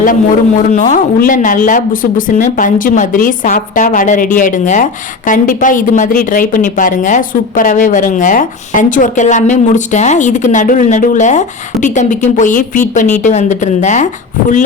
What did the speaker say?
நல்லா மொறு மொறுனும் உள்ள நல்லா புசு புசுன்னு பஞ்சு மாதிரி சாஃப்டாக வடை ரெடி ஆகிடுங்க. கண்டிப்பாக இது மாதிரி ட்ரை பண்ணி பாருங்கள், சூப்பராகவே வருங்க. லஞ்ச் ஒர்க் எல்லாமே முடிச்சிட்டேன். இதுக்கு நடுவில் நடுவில் குட்டி தம்பிக்கும் போய் ஃபீட் பண்ணிட்டு வந்துட்டு இருந்தேன். ஃபுல்லாக.